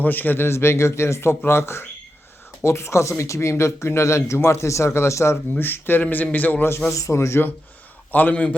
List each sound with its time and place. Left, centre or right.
0.0 s a man's voice: left
2.6 s speech: left
5.6 s a man's voice: left
6.9 s speech: left
8.1 s a man's voice: left